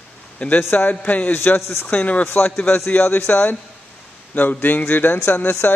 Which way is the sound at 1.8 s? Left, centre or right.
Left.